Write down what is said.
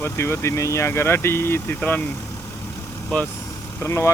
વધી વધીને અહીંયા આગળ 2:30થી 3, બસ 3.